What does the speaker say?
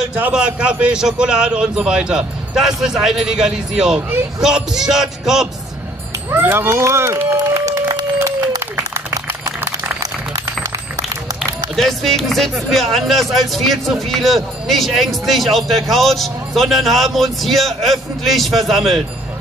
Tabak, Kaffee, Schokolade und so weiter. Das ist eine Legalisierung. Cops statt Cops. Jawohl! Und deswegen sitzen wir anders als viel zu viele nicht ängstlich auf der Couch, sondern haben uns hier öffentlich versammelt.